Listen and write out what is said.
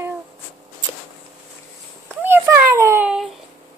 Come here, Potter.